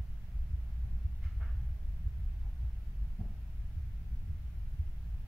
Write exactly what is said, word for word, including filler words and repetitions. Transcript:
(no speech)